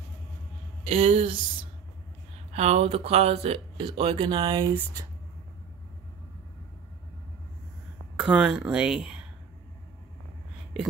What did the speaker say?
Is how the closet is organized currently. You